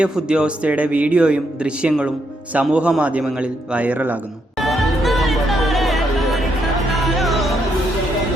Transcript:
ഉദ്യോഗസ്ഥയുടെ വീഡിയോയും ദൃശ്യങ്ങളും സമൂഹ മാധ്യമങ്ങളിൽ വൈറലാകുന്നു.